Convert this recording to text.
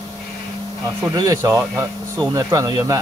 啊，数值越小，它速攻带转的越慢。